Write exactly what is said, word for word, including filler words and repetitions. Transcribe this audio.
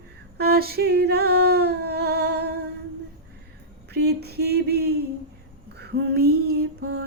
আসে রাত, পৃথিবী ঘুমিয়ে পড়ে।